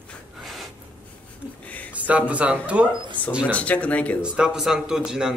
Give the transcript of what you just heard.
スタッフさんとそんなちっちゃくないけど。スタッフさんと次男。